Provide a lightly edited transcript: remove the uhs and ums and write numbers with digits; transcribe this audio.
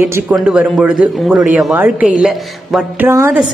ஏற்றிக்கொண்டு வரும்பொழுது உங்களுடைய வாழ்க்கையில வற்றாத.